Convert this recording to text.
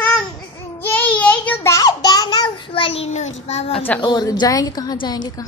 हम ये जो बेड है ना, उस वाली नूरी बाबा। अच्छा, और जाएंगे कहाँ, जाएंगे कहाँ?